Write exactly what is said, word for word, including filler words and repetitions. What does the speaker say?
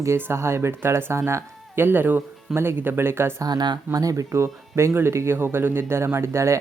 ಸಹಾಯ ಬೇಡ್ತಾಳೆ ಸಹನಾ. ಎಲ್ಲರೂ ಮಲಗಿದ ಬಳಿಕ ಸಹನಾ ಮನೆ ಬಿಟ್ಟು ಬೆಂಗಳೂರಿಗೆ ಹೋಗಲು ನಿರ್ಧಾರ ಮಾಡಿದ್ದಾಳೆ.